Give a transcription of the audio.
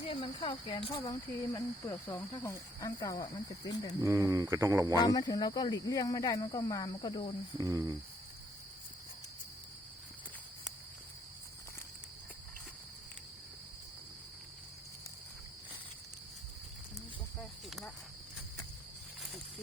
ที่มันเข้าแกนเพราะบางทีมันเปลือกสองถ้าของอันเก่าอ่ะมันจะเป็นแบบนี้ ก็ต้องระวัง เรามาถึงเราก็หลีกเลี่ยงไม่ได้มันก็มามันก็โดน อืม อันนี้ก็ใกล้สุดละ